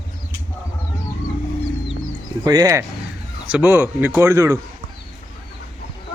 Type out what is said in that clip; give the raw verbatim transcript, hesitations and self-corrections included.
పోయే సుబ్బు, నీ కోడి చూడు.